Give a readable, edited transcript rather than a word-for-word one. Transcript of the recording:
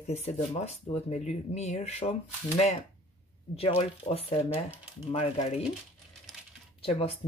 Sidomos duhet me ly mirë shumë me gjalp ose me margarinë, që mos.